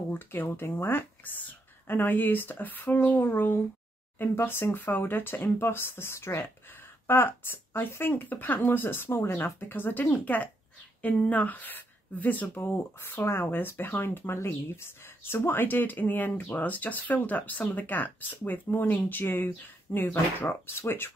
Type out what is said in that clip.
Gold gilding wax, and I used a floral embossing folder to emboss the strip, but I think the pattern wasn't small enough because I didn't get enough visible flowers behind my leaves. So what I did in the end was just filled up some of the gaps with Morning Dew Nuvo Drops, which